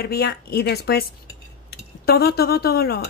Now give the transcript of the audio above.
Hervía y después todo lo